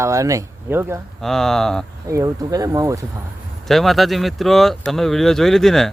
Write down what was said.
નહીં, એવું કહેવાય? હા. એવું તું કહે, મને ઓછું ફાવે. જય માતાજી મિત્રો, તમે વિડીયો જોઈ લીધી ને?